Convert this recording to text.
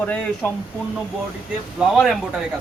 সম্পূর্ণ বডিতে flower embroidery কাজ।